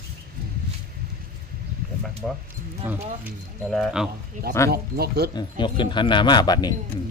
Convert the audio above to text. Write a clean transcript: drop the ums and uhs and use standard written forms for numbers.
เห็นมักบ่ นั่นแหละ เอา จับยกขึ้น ยกขึ้นหันหน้ามาบัดนี้